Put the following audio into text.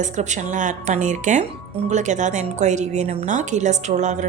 டிஸ்கிரிப்ஷனில் ஆட் பண்ணியிருக்கேன். உங்களுக்கு ஏதாவது என்கொயரி வேணும்னா கீழே ஸ்க்ரோல் ஆகிற